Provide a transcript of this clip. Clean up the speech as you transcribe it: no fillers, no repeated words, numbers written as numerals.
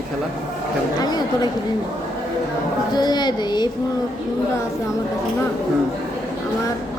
খেলা খেলতে? আমি অতটা খেলি না। এই ফোনটা আছে আমার কাছে না, আমার।